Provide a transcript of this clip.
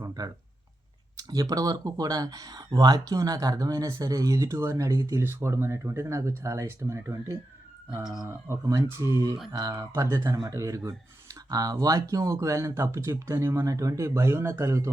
ఉంటాడు. ఇప్పటి వరకు కూడా వాక్యం నాకు అర్థమైనా సరే ఎదుటివారిని అడిగి తెలుసుకోవడం అనేటువంటిది నాకు చాలా ఇష్టమైనటువంటి ఒక మంచి పద్ధతి అనమాట. Very good. ఆ వాక్యం ఒకవేళ నేను తప్పు చెప్తానేమో అన్నటువంటి భయం నాకు కలుగుతూ.